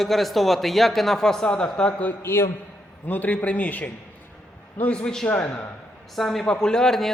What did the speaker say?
Використовувати як і на фасадах, так і внутрі приміщень. Ну і звичайно, самі популярні.